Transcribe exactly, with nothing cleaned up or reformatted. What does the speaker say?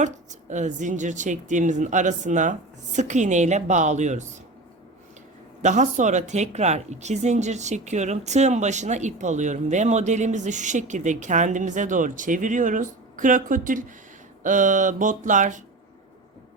dört zincir çektiğimizin arasına sık iğne ile bağlıyoruz. Daha sonra tekrar iki zincir çekiyorum. Tığın başına ip alıyorum ve modelimizi şu şekilde kendimize doğru çeviriyoruz. Krokodil e, botlar.